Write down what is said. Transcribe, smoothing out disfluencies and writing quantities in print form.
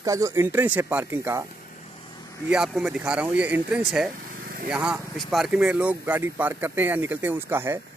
का जो एंट्रेंस है पार्किंग का, ये आपको मैं दिखा रहा हूँ। ये एंट्रेंस है, यहाँ इस पार्किंग में लोग गाड़ी पार्क करते हैं या निकलते हैं उसका है।